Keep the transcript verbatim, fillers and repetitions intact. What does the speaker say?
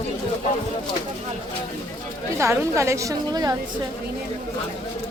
কি দারুণ কালেকশনগুলো যাচ্ছে।